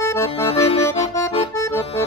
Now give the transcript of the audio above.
(no speech)